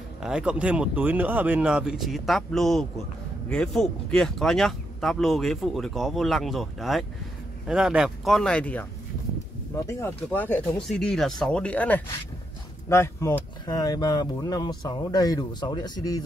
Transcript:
Đấy, cộng thêm một túi nữa ở bên vị trí táp lô của ghế phụ kia các bác nhá. Táp lô ghế phụ thì có vô lăng rồi. Đấy, rất là đẹp. Con này thì nó tích hợp được qua hệ thống CD là 6 đĩa này. Đây, 1, 2, 3, 4, 5, 6, đầy đủ 6 đĩa CD.